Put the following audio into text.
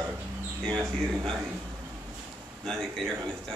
Quién ha sido y nadie quería contestar.